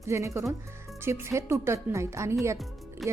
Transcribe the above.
जेणेकरून चिप्स हे तुटत नाहीत आणि यात.